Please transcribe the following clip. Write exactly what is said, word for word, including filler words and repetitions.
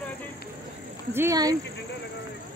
जी आए।